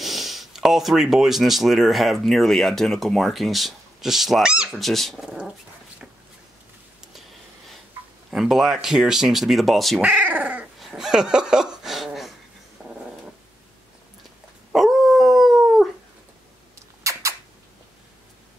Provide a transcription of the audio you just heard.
All three boys in this litter have nearly identical markings, just slight differences. And Black here seems to be the bossy one.